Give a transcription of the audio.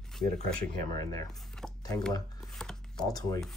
We had a Crushing Hammer in there. Tangela, Baltoy,